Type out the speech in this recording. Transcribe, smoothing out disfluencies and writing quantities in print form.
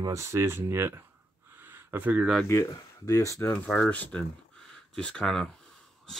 My decision yet. I figured I'd get this done first and just kind of